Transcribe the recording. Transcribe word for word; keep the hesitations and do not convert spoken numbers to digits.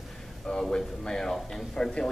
uh, with male infertility.